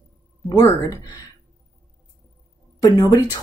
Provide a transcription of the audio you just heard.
word, but nobody